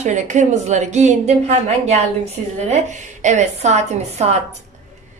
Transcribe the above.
Şöyle kırmızıları giyindim. Hemen geldim sizlere. Evet, saatimiz saat.